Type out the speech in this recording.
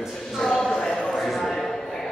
I'll do it. Don't worry about it.